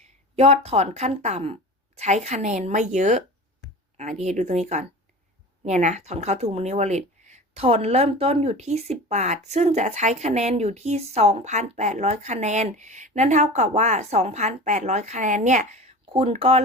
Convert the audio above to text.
ยอดถอนขั้นต่ำใช้คะแนนไม่เยอะ เดี๋ยวให้ดูตรงนี้ก่อน เนี่ยนะ ถอนเข้า True Money Wallet ถอนเริ่มต้นอยู่ที่ 10 บาท ซึ่งจะใช้คะแนนอยู่ที่ 2,800 คะแนน นั่นเท่ากับว่า 2,800 คะแนนเนี่ย คุณก็